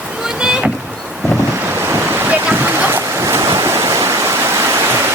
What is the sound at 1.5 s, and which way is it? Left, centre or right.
Waves, right.